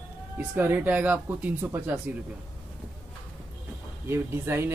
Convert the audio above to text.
इसका रेट आएगा आपको 385 रुपया। ये डिजाइन।